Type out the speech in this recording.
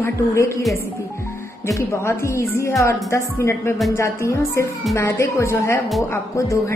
भटूरे की रेसिपी, जो कि बहुत ही इजी है और 10 मिनट में बन जाती है। और सिर्फ मैदे को जो है वो आपको 2 घंटे।